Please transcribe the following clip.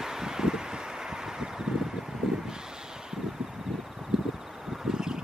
(no speech)